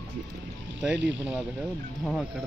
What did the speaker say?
تیݙی بݨا ٻیٹھا، دھاں کر۔